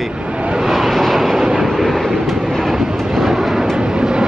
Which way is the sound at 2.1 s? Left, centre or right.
Centre.